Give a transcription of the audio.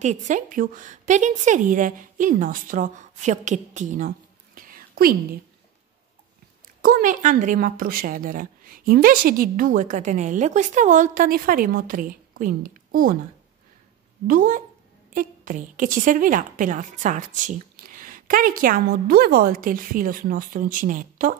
In più per inserire il nostro fiocchettino. Quindi, come andremo a procedere? Invece di 2 catenelle, questa volta ne faremo 3, quindi 1, 2 e 3, che ci servirà per alzarci. Carichiamo 2 volte il filo sul nostro uncinetto.